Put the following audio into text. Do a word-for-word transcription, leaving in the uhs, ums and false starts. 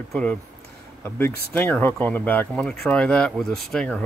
Put a, a big stinger hook on the back. I'm gonna try that with a stinger hook.